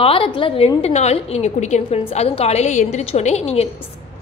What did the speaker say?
வாரத்தில் 2 நாள் நீங்கள் குடிக்கணும் ஃப்ரெண்ட்ஸ். அதுவும் காலையில் எந்திரிச்சோடனே நீங்கள்.